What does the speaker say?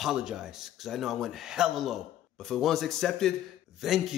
Apologize, because I know I went hella low. But for the ones accepted, thank you.